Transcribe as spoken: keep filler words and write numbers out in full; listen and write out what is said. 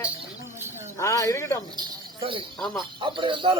ஆ, இருக்கட்டும். சரி. ஆமா. அப்படி இருந்தாலும்.